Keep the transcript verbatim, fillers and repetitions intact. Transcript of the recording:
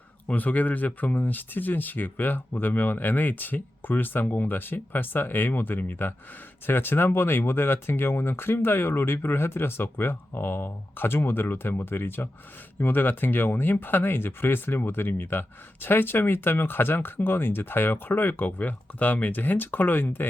오늘 소개해드릴 제품은 시티즌 시계고요. 모델명은 엔에이치 구일삼공 팔십사 에이 모델입니다. 제가 지난번에 이 모델 같은 경우는 크림 다이얼로 리뷰를 해드렸었고요. 어, 가죽 모델로 된 모델이죠. 이 모델 같은 경우는 흰판에 이제 bracelet 모델입니다. 차이점이 있다면 가장 큰 거는 이제 다이얼 컬러일 거고요. 그 다음에 이제 핸즈 컬러인데.